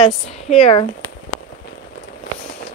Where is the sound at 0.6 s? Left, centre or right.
Left.